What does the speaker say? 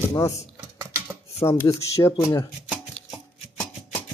У нас сам диск зчеплення.